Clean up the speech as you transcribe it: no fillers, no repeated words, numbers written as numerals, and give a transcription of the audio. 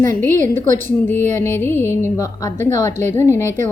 అండి. ఎందుకు వచ్చింది అనేది అర్థం కావట్లేదు. నేనైతే.